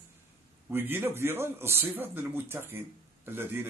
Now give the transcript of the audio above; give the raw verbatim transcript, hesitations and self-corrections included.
ويجينا ديغان الصفات للمتقين الذين.